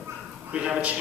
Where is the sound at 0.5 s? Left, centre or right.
Centre.